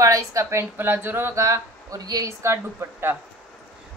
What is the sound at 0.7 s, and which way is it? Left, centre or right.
Speech, right.